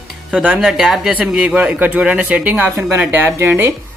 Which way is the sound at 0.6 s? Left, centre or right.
Centre.